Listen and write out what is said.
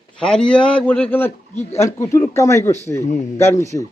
সারিয়া বলে গেলা কি আর কতটুকু কামাই করছে গার্মেন্টসে।